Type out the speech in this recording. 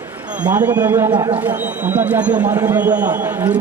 మాదక ద్రవ్యాల అంతర్జాతీయ మాదక ద్రవ్యాల.